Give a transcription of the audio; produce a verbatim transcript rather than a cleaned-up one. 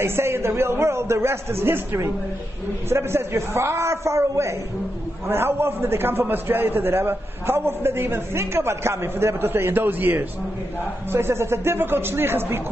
They say in the real world, the rest is history. So the Rebbe says, you're far, far away. I mean, how often did they come from Australia to the Rebbe? How often did they even think about coming from the Rebbe to Australia in those years? So he says, it's a difficult shlichus.